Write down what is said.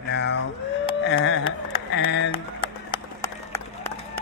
Now. And.